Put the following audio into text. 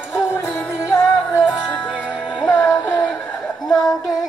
Bohemian Rhapsody. Nou.